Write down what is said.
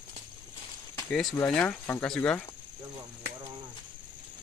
Oke, sebelahnya pangkas juga.